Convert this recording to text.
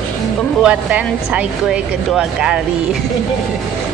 Pembuatan chai kueh kedua kali.